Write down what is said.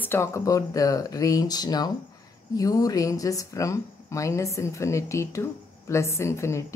Let's talk about the range now. U ranges from minus infinity to plus infinity.